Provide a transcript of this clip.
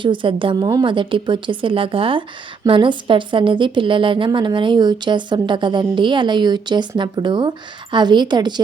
చూసేద్దాము. మొదటి టిప్ వచ్చేసి ఇలాగా మనం స్పెట్స్ అనేది పిల్లలైనా మనమైనా యూజ్ చేస్తుంటాం కదండి. అలా యూజ్ చేసినప్పుడు అవి తడి.